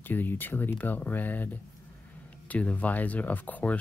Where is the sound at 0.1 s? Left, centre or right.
Left.